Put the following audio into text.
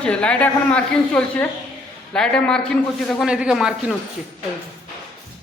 Light এখন marking চলছে, লাইটে মার্কিং করছে। দেখুন এদিকে মার্কিং হচ্ছে।